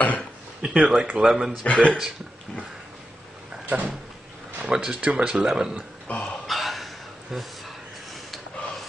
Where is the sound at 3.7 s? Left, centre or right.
Right.